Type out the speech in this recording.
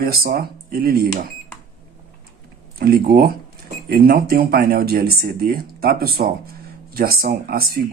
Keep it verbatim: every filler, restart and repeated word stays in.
Olha só, ele liga, ó. Ligou. Ele não tem um painel de L C D, tá, pessoal? Já são as figuras.